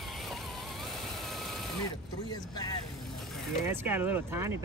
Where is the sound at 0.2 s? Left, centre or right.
Centre.